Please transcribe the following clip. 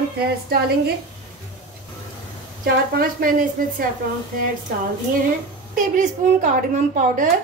Threads डालेंगे। 4-5 मैंने इसमें सैफरॉन थ्रेड्स डाल दिए हैं। Table spoon cardamom powder.